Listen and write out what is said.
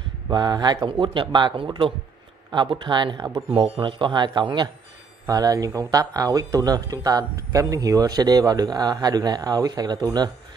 Và hai cổng út nha, ba cổng út luôn. Output 2 này, output 1 nó có hai cổng nha. Và là những cổng tap AUX tuner, chúng ta kém tín hiệu CD vào đường hai đường này, AUX hay là tuner.